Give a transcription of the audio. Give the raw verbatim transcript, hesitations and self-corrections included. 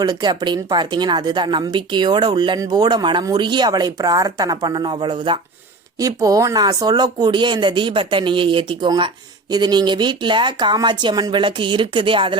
அப்படின்னு பார்த்தீங்கன்னா அதுதான் நம்பிக்கையோட உள்ளன்போட மனமுருகி அவளை பிரார்த்தனை பண்ணணும், அவ்வளவுதான். இப்போ நான் சொல்லக்கூடிய இந்த தீபத்தை நீங்க ஏத்திக்கோங்க. இது நீங்க வீட்டுல காமாட்சி அம்மன் விளக்கு இருக்குது, அதுல.